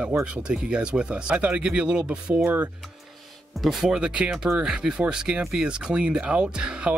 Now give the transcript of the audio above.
That works. We'll take you guys with us. I thought I'd give you a little before the camper, before Scampie is cleaned out, how